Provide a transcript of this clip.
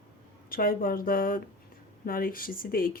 Çay bardağı nar ekşisi de.